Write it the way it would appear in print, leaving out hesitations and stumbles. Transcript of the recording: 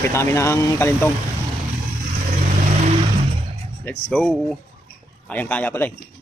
Namin ng Kalentong. Let's go. Kayang-kaya pala eh.